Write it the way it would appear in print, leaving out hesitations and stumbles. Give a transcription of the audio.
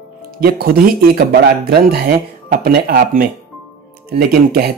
ये खुद ही एक बड़ा ग्रंथ है अपने आप में। लेकिन कहते